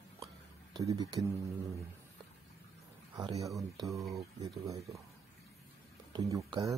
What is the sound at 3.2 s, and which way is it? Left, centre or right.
Speech, centre.